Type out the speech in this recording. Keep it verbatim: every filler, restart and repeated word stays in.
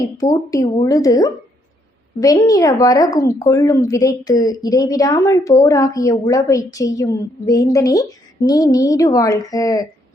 பூட்டி உழுது வெண்ணிற வரகும் கொள்ளும் விதைத்து இடைவிடாமல் போராகிய உழவைச் செய்யும் வேந்தனே, நீ நீடு வாழ்க.